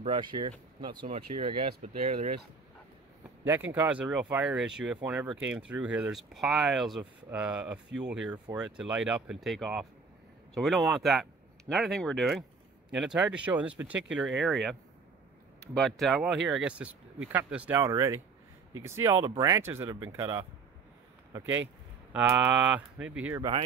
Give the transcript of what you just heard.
Brush here, not so much here I guess, but there is. That can cause a real fire issue if one ever came through here. There's piles of fuel here for it to light up and take off. So we don't want that. Another thing we're doing, and it's hard to show in this particular area, but well, here I guess this, we cut this down already. You can see all the branches that have been cut off. Okay, maybe here behind.